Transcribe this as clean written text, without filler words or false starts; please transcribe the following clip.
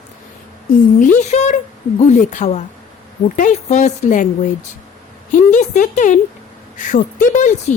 English ওর গুলে খাওয়া, ওটাই first language, Hindi second. সত্যি বলছি।